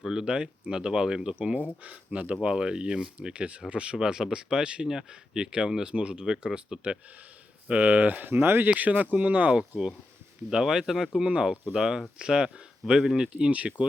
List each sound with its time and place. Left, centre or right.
0.0 s speech: centre
1.4 s speech: right
7.7 s speech: right
8.7 s speech: right
9.6 s speech: centre
10.5 s speech: centre
11.3 s speech: centre
11.7 s speech: centre